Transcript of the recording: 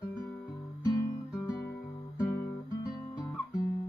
(no speech)